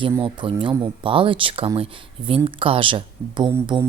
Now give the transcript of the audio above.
Б'ємо по ньому паличками, він каже бум-бум.